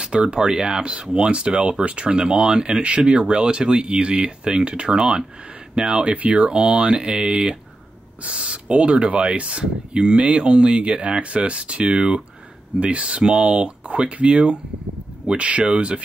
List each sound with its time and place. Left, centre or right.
0.0 s speech: right
13.3 s speech: centre
13.6 s speech: right